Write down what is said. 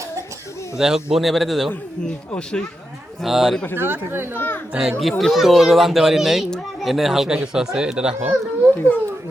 যাই হোক, বোন এবারে যাও। অবশ্যই। আর হ্যাঁ, গিফট টিফট তো আনতে পারি নাই, এনে হালকা কিছু আছে, এটা রাখো। ঠিক আছে।